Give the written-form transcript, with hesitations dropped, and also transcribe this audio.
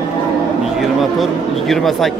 24, 28.